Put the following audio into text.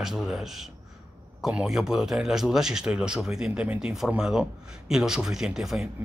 Las dudas. Como yo puedo tener las dudas si estoy lo suficientemente informado y lo suficientemente